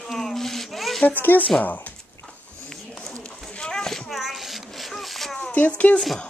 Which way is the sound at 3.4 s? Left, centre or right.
Centre.